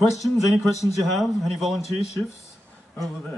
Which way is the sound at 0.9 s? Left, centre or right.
Centre.